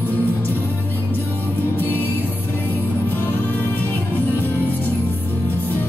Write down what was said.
Darling, don't be afraid. I have loved you for.